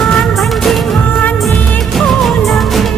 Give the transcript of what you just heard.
வஞ்சிமானே கோலம்.